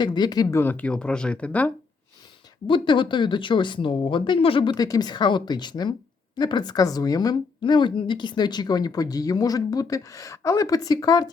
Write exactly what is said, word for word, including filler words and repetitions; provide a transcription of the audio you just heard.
Як, як ребенок його прожити, да? Будьте готові до чогось нового. День може бути якимсь хаотичним, непредсказуемым, не, якісь неочікувані події можуть бути, але по цій карті.